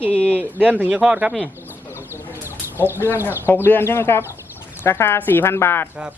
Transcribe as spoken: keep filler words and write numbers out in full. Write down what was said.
กี่เดือนถึงจะคลอดครับนี่ หกเดือนครับ หกเดือนใช่ไหมครับ ราคาสี่พันบาท ครับ